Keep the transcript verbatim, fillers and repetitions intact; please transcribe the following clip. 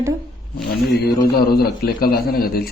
అన్నీ ఏ రోజు ఆ రోజు లెక్కలు రాసానే కదా తెలిసి.